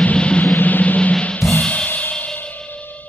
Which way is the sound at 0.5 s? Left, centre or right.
Left.